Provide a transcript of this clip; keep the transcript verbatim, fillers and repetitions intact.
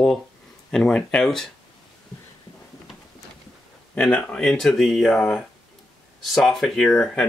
And went out and into the uh, soffit here and